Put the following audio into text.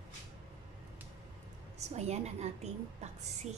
So, ayan ang ating paksi.